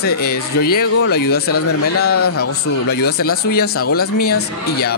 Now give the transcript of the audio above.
Es, yo llego, lo ayudo a hacer las mermeladas, lo ayudo a hacer las suyas, hago las mías y ya.